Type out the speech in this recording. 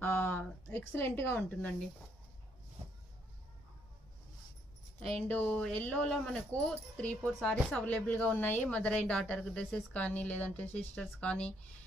ఎక్సలెంట్గా ఉంటుందండి. అండ్ ఎల్లోలో మనకు 3-4 సారీస్ అవైలబుల్గా ఉన్నాయి. Mother and daughter dresses కానీ లేదంటే సిస్టర్స్ కానీ.